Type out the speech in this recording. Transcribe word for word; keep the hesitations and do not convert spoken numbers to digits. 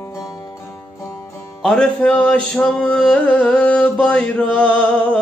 Arefe aşamı bayram.